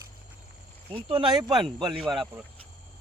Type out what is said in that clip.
હું તો નહીં પણ ભલી વાર આપણો.